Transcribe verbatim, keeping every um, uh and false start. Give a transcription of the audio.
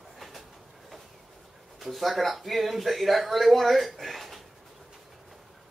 For sucking up fumes that you don't really want to.